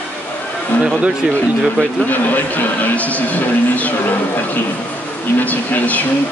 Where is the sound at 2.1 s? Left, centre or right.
Left.